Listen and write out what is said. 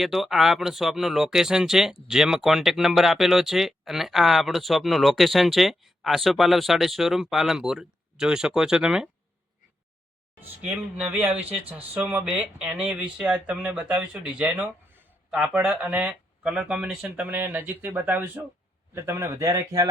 તો આ આપણું શોપનું લોકેશન છે, જેમાં કોન્ટેક્ટ નંબર આપેલો છે અને આ આપણું શોપનું લોકેશન છે, આસોપાલવ સાડી શોરૂમ, પાલનપુર. જોઈ શકો છો તમે. સ્કીમ નવી આવી છે 600માં બે, એની વિશે આજ તમને બતાવીશું. ડિઝાઇનો, કાપડ અને કલર કોમ્બિનેશન તમને નજીકથી બતાવીશું, એટલે તમને વધારે ખ્યાલ.